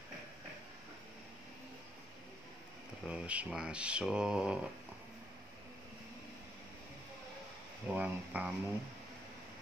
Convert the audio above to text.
Terus masuk ruang tamu.